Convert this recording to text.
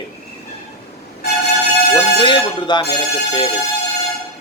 ஒன்றே ஒன்றுதான் எனக்கு தேவை.